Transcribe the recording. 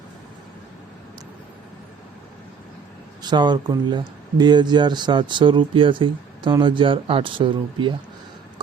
સાવરકુંડલા 2700 રૂપિયાથી 3800 રૂપિયા.